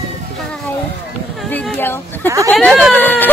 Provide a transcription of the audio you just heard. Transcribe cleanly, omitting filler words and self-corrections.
Hi. Video.